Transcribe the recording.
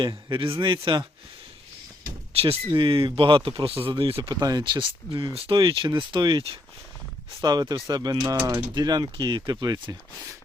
Різниця. Багато просто задаються питання, чи стоїть, чи не стоїть ставити в себе на ділянки теплиці.